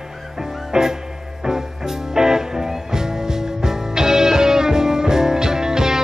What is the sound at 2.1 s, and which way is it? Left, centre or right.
Music, centre.